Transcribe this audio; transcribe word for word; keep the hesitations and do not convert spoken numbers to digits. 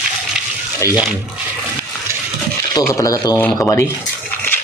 Ayan. Ito ka talaga ito mga kabady.